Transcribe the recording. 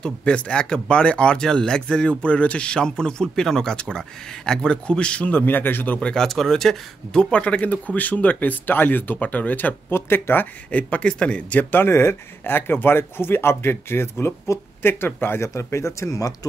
Best, একেবারে original লাক্সারির উপরে রয়েছে, সম্পূর্ণ ফুল পেটানো কাজ করা, একবারে খুবই সুন্দর মিনাকারি সুতোর উপরে কাজ করা রয়েছে। দোপাট্টাটা কিন্তু খুবই সুন্দর একটা স্টাইলিশ দোপাট্টা রয়েছে। আর প্রত্যেকটা এই পাকিস্তানি জেবতানের একেবারে খুবই আপডেট ড্রেসগুলো প্রত্যেকটার প্রাইস আপনারা পেয়ে যাচ্ছেন মাত্র